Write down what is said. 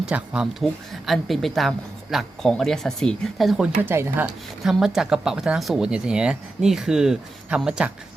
จากความทุกข์อันเป็นไปตามหลักของอริยสัจสี่ถ้าทุกคนเข้าใจนะฮะธรรมจักรกัปปวัตนสูตรเนี่ยจะเห็นไหมนี่คือธรรมจักร